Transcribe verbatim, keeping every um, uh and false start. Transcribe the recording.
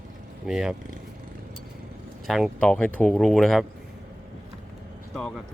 นี่ครับ ช่างตอกให้ถูกรูนะครับ ตอกอะ